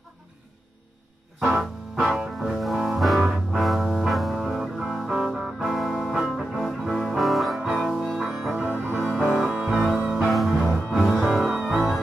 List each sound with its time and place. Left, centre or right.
1.4 s music: centre
8.2 s music: centre
8.9 s music: centre